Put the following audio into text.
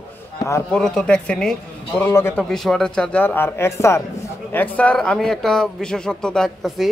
আর pro তো দেখছেনই, প্রোর লগে তো 20 ওয়াটের চার্জার। আর এক্সআর আমি একটা বিশেষত্ব দেখতেছি।